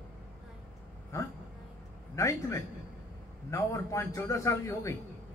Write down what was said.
हाँ, 9th में। 9 और 5 14 साल की हो गई।